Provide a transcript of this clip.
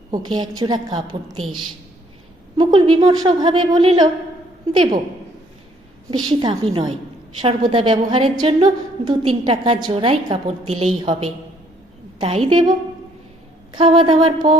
ওকে একজোড়া কাপড় দিস. মুকুল বিমর্ষভাবে বলিল, দেব। বেশি দামি নয়, সর্বদা ব্যবহারের জন্য 2-3 টাকা জোড়াই কাপড় দিলেই হবে। তাই দেব। খাওয়া দাওয়ার পর।